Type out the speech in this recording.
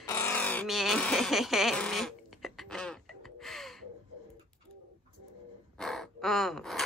めーめ。うん。